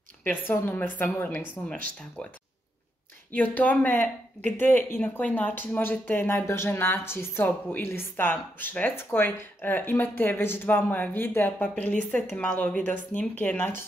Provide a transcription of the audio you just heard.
Personnummer, samordningsnummer, šta god. I o tome gde i na koji način možete najbrže naći sobu ili stan u Švedskoj. Imate već dva moja videa, pa prelistajte malo video snimke, naći.